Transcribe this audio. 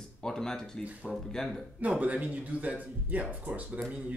Automatically propaganda. No, but I mean, you do that, yeah, of course. But I mean, you